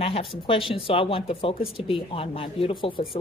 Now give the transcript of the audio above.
I have some questions, so I want the focus to be on my beautiful facility.